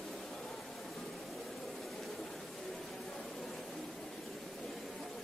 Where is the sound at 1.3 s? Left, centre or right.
Centre.